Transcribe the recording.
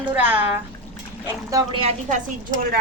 বন্ধুরা, একদম রেয়াজি খাসির ঝোল।